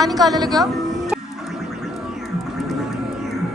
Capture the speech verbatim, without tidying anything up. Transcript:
निकालने लगा?